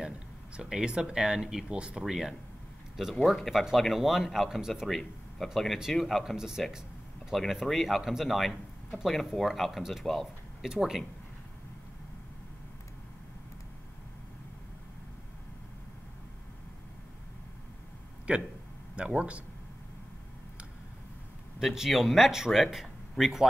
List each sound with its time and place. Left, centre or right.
0.6 s speech: centre
6.3 s speech: centre
18.3 s speech: centre
21.5 s speech: centre